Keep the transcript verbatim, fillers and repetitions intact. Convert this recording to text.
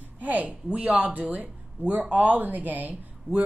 Hey, we all do it. We're all in the game. We're